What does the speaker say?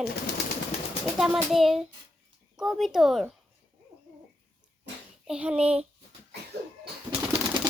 এটা আমাদের কবিতর। এখানে।